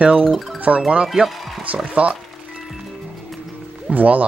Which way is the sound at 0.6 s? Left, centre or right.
Right.